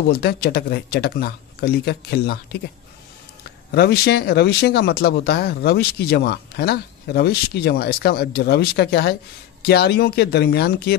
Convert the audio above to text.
बोलते हैं चटकना, कली का खिलना, ठीक है। रविशें, रविशें का मतलब होता है रविश की जमा, है ना, रविश की जमा। इसका रविश का क्या है, क्यारियों के दरमियान के।